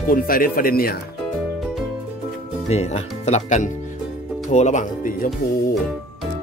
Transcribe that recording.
กุลไซเดนฟาเดเนีย นี่อ่ะสลับกัน โชว์ระหว่างสีชมพู